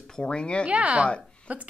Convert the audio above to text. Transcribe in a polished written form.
Pouring it. Yeah. But let's